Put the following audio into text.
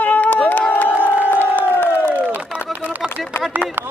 जनताको जनपक्षीय पार्टी।